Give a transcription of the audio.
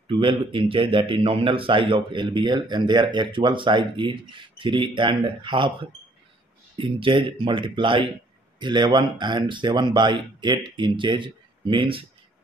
12 inches, that is nominal size of LVL, and their actual size is 3.5 inches multiply 11 and 7 by 8 inches, means